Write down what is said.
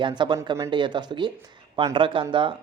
यांचा पण कमेंट येत असतो की पांढरा कांदा.